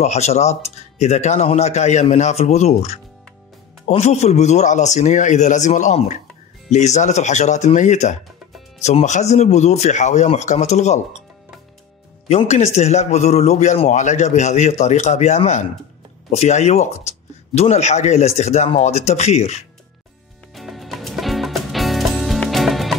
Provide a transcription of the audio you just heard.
الحشرات إذا كان هناك أي منها في البذور. انفخ في البذور على صينية إذا لزم الأمر لإزالة الحشرات الميتة، ثم خزن البذور في حاوية محكمة الغلق. يمكن استهلاك بذور اللوبيا المعالجة بهذه الطريقة بأمان وفي أي وقت دون الحاجة إلى استخدام مواد التبخير.